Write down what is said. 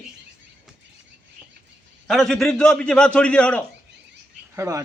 હેડો, સુધરી જ જો, બીજી વાત છોડી દે, હેડો. હેડો.